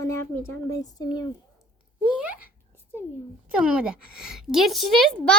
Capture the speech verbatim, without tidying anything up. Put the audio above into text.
Yapmayacağım. Ben istemiyorum. Niye? İstemiyorum. Tamam hadi. Görüşürüz. Bye.